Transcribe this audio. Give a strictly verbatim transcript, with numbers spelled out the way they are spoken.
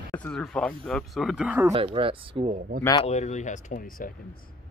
This is are fogged up, so adorable. Right, we're at school. Matt literally has twenty seconds.